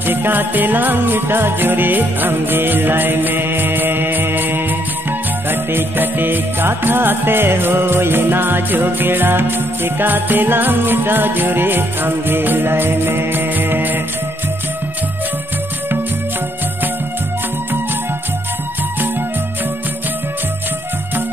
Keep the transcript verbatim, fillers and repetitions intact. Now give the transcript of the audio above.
Chikatelang mita juri amgilai me। Kati kati katha te hoina jogड़ा, chikatelang mita juri amgilai me।